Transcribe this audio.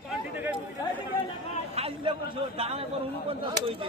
দাম একবার 49 কইছে।